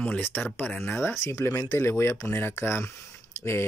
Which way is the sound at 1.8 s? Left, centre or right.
Left.